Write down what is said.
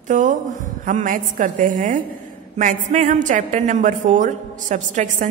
तो हम मैथ्स करते हैं। मैथ्स में हम chapter number 4 subtraction.